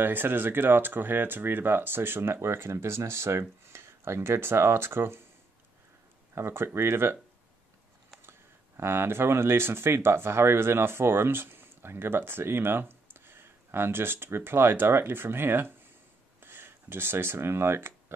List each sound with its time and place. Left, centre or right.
0.0 s speech: right
6.3 s speech: right
8.2 s speech: right
16.3 s a sound: right